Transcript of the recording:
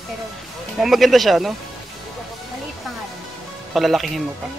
Pero Mukhang maganda siya, no? Maliit pa nga lang siya. Palalakihin mo pa.